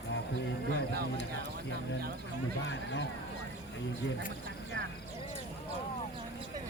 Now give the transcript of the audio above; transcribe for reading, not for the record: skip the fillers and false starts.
รอคุยเองด้วยพอดีนะครับเตรียมเงินทางหมู่บ้านเนาะ ใจเย็นๆ